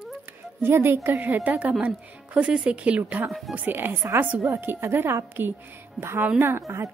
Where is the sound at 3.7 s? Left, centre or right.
Right.